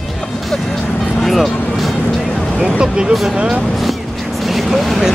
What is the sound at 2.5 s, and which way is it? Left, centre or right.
Speech, centre.